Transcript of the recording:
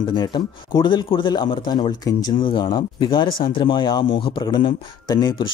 നേട്ടം. കൂടുതൽ കൂടുതൽ അമർത്താൻ അവൾ കെഞ്ചുന്നത് കാണാം. വികാരസാന്ദ്രമായ ആ മോഹപ്രകടനം തന്നെ.